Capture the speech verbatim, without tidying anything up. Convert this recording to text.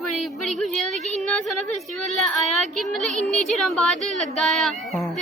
बड़ी बड़ी खुशी होंदी कि इन्ना सोह्ना फेस्टिवल आया कि मतलब इन्ने चिरां बाद लग्गा आ।